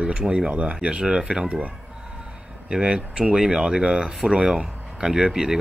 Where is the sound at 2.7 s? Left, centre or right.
Right.